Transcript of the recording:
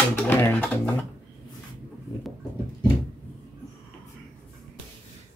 Iron somewhere.